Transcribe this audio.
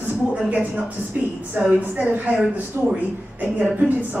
To support them getting up to speed. So instead of hearing the story, they can get a printed